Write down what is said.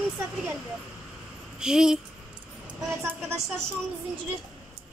Misafir geldi. Evet arkadaşlar, şu anda zinciri.